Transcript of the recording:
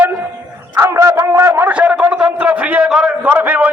আমরা বাংলার মানুষের গণতন্ত্র ফিরিয়ে ঘরে ফিরব।